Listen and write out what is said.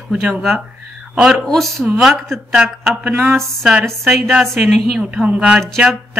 हो जाऊंगा और उस वक्त तक अपना सर सजदा से नहीं उठाऊंगा जब।